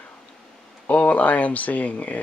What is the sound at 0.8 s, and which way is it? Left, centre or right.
Speech, left.